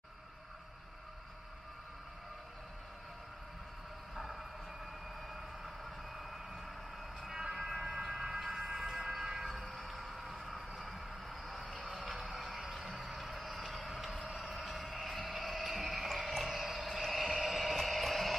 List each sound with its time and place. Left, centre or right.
4.1 s train: centre
5.9 s vehicle: centre
7.2 s train: centre
9.8 s vehicle: centre
14.5 s a sound: centre